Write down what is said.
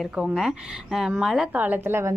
இருக்கோங்க. மழை காலத்தில் வந்து.